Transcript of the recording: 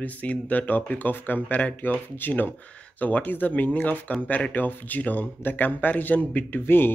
See the topic of comparative of genome. So what is the meaning of comparative of genome? The comparison between